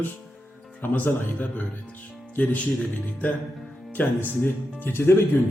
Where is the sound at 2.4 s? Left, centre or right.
Left.